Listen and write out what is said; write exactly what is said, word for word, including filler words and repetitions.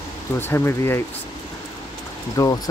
Who was Henry the Eighth's daughter.